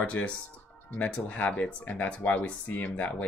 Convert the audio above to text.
Just mental habits, and that's why we see him that way.